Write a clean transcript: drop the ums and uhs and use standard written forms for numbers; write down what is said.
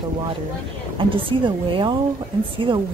The water and to see the whale and see the